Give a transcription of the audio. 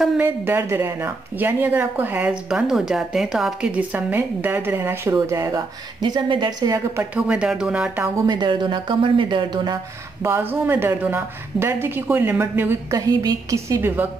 में दर्द रहना, यानी अगर आपको हैज़ बंद हो जाते हैं तो आपके जिस्म में दर्द रहना शुरू हो जाएगा। जिस्म में दर्द से जाकर पट्ठों में दर्द होना, टांगों में दर्द होना, कमर में दर्द होना, बाजुओं में दर्द होना, दर्द की कोई लिमिट नहीं होगी, कहीं भी किसी भी वक्त।